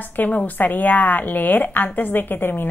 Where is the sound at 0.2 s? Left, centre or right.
Left.